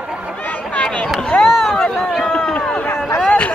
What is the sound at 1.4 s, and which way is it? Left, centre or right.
Run, centre.